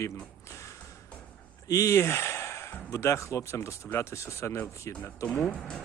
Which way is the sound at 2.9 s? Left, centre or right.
Left.